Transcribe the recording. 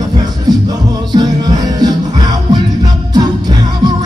I went up to Calvary.